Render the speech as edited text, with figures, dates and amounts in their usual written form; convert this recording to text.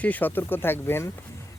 সতর্ক থাকবেন।